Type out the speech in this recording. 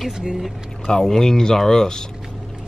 It's good. Called Wings R Us.